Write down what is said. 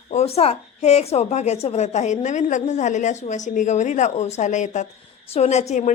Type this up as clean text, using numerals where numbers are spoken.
ओवसा हे एक सौभाग्याचं व्रत आहे. नवीन लग्न झालेल्या सुवासिनी गौरीला ओवसायला येतात. सोन्याचे.